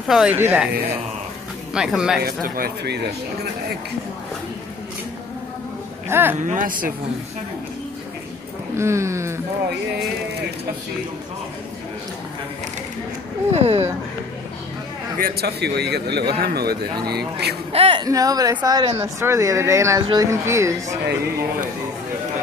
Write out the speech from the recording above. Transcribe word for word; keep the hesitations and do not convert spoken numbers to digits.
Probably do that. Yeah. Might come back. You have to buy three though. Look at that egg. Ah. A massive one. Mm. Oh yeah, yeah, yeah. Toffee. Ooh. Have you had toffee where you get the little hammer with it and you? Uh, no, but I saw it in the store the other day and I was really confused. Hey, you, you're like these. Uh,